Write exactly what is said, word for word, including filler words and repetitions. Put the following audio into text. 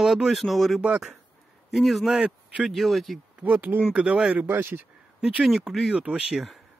Молодой снова рыбак и не знает, что делать. И вот лунка, давай рыбачить. Ничего не клюет вообще.